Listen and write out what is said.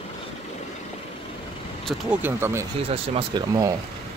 ちょっと冬季のため閉鎖してますけども。